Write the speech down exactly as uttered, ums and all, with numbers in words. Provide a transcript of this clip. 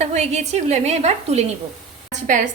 হয়ে গিয়েছে, এগুলো আমি এবার তুলে নিব।